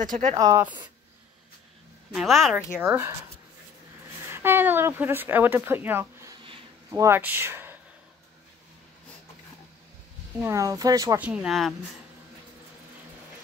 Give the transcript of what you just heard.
I took it off my ladder here. And a little put I want to put, you know, watch, you know, finish watching.